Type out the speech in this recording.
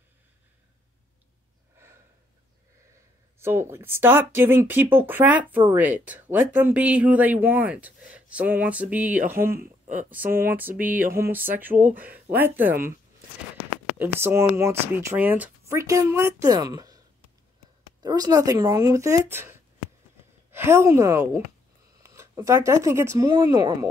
So, like, stop giving people crap for it. Let them be who they want. Someone wants to be a homosexual, let them. If someone wants to be trans, freaking let them. There's nothing wrong with it. Hell no. In fact, I think it's more normal.